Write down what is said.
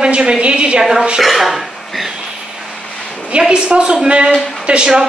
Będziemy wiedzieć, jak rok się skończy. W jaki sposób my te środki